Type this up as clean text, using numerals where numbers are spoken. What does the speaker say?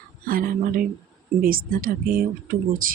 আর আমার এই বিছনাটাকে একটু গুছিয়ে।